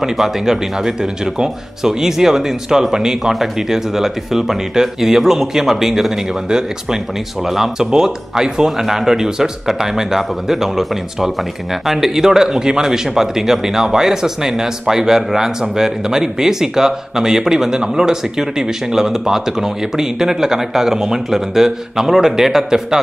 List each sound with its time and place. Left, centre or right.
0.0 s speech: centre